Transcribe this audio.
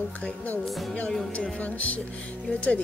可以。那我要用这个方式，因为这里。